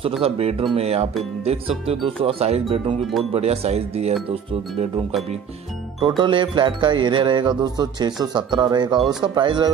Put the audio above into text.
सा बेडरूम है यहाँ पे देख सकते हो दोस्तों। साइज बेडरूम की बहुत बढ़िया साइज दी है दोस्तों बेडरूम का भी। टोटल ये फ्लैट का एरिया रहेगा दोस्तों 617 रहेगा और उसका प्राइस रहेगा।